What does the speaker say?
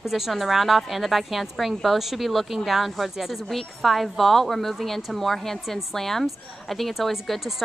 Position on the roundoff and the back handspring, both should be looking down towards the edge. This is week 5 vault. We're moving into more handstand slams. I think it's always good to start.